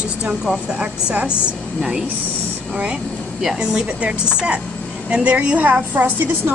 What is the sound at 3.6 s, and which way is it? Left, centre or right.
Speech, centre.